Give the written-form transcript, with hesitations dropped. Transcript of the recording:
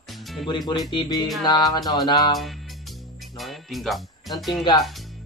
Ni Buri Buri TV ng ano, ng ano yun? Tingga. Ng Tingga.